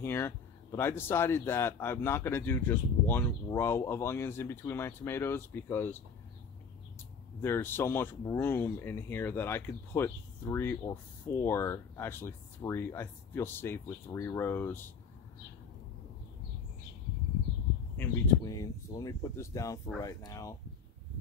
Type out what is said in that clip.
Here, but I decided that I'm not going to do just one row of onions in between my tomatoes because there's so much room in here that I could put 3 or 4, actually 3. I feel safe with 3 rows in between. So let me put this down for right now.